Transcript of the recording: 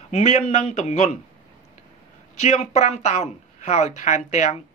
មាននឹងទម្ងន់ជាង5តោនហើយថែមទាំង។